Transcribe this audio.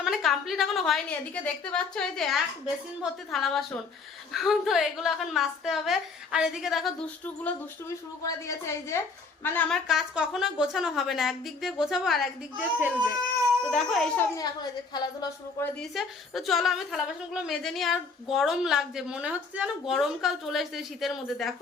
মানে কমপ্লিট এখনো হয়নি। এদিকে দেখতে পাচ্ছ এই যে এক বেসিন ভর্তি থালা বাসন, তো এগুলো এখন মাজতে হবে। আর এদিকে দেখো দুষ্টুগুলো দুষ্টুমি শুরু করে দিয়েছে। এই যে মানে আমার কাজ কখনো গোছানো হবে না, একদিক দিয়ে গোছাবো আর একদিক দিয়ে ফেলবে। তো দেখো এইসব নিয়ে এখন এই যে খেলাধুলা শুরু করে দিয়েছে। তো চলো আমি থালা বাসনগুলো মেজে নিই। আর গরম লাগছে, মনে হচ্ছে যেন গরমকাল চলে এসেছে শীতের মধ্যে। দেখো।